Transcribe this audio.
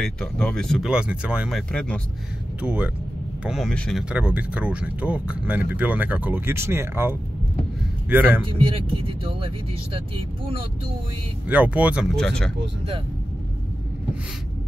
I to, da ovi su obilaznice, vama imaju prednost, tu je, po mom mišljenju, trebao biti kružni tok, meni bi bilo nekako logičnije, ali vjerujem. Sam ti Mirek, idi dole, vidiš da ti je i puno tu i... Ja u podzemnu, čača. Da.